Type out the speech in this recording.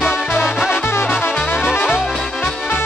(no speech)